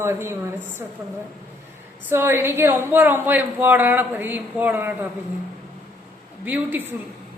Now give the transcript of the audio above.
அதிகமாக ரெஜிஸ்டர் பண்ணுறேன். ஸோ இன்றைக்கி ரொம்ப ரொம்ப இம்பார்ட்டண்டான பதிவு, இம்பார்ட்டண்டான டாபிக், பியூட்டிஃபுல்.